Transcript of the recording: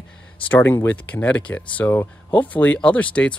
starting with Connecticut. So hopefully other states